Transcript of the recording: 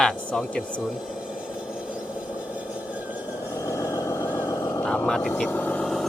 270 ตามมาติดๆ